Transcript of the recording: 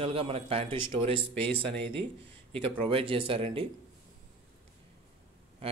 మనకు pantry storage space అనేది ఇక్కడ ప్రొవైడ్ చేశారండి.